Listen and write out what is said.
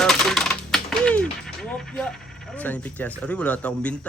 Saan yung pityas? Aray, wala ata akong binta.